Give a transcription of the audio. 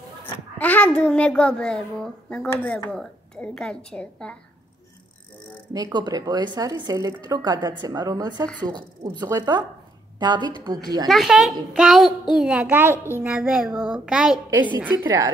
აჰა, მეგობრებო, გაჩერდა. მეგობრებო, ეს არის ელექტროგადაცემა, რომელსაც უძღვება დავით ბუგიანიშვილი. ნახე, გაიყინა, გაიყინა ბებო, გაიყინა. ეს იცით რა არის?